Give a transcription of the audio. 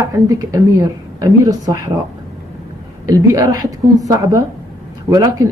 عندك أمير، أمير الصحراء. البيئة راح تكون صعبة، ولكن.